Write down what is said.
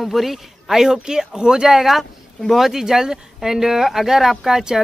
पूरी। I hope कि हो जाएगा बहुत ही जल्द। एंड अगर आपका चैनल।